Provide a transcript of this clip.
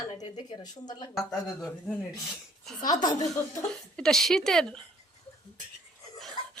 এটা দেখে সুন্দর লাগবে। এটা শীতের।